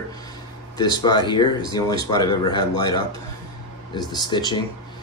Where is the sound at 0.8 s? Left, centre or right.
Centre.